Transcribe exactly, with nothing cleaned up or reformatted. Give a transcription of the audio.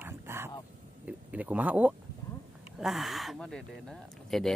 Mantap. Ini kumaha, U? Lah. Cuma dedena. Dede.